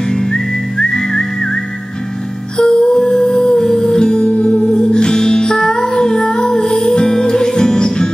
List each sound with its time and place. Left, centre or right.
0.1 s whistling: centre
2.5 s music: centre